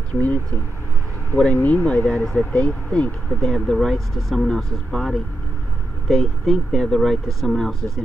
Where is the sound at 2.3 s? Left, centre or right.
Centre.